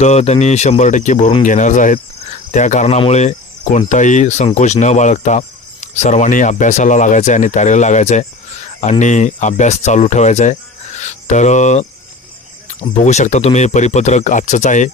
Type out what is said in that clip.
त्यांनी 100% भरून घेणारच आहेत. त्या कारणामुळे कोणताही संकोच न बाळगता सर्वांनी अभ्यासाला लागायचं आहे आणि तयारीला लागायचं आहे आणि अभ्यास चालू ठेवायचा आहे. तर बघू शकता तुम्ही, हे परिपत्रक आजचंच आहे.